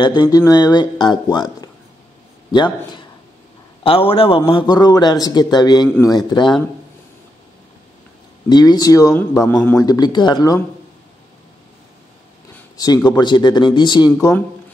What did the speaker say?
39 a 4. ¿Ya? Ahora vamos a corroborar si que está bien nuestra división. Vamos a multiplicarlo. 5 por 7, 35.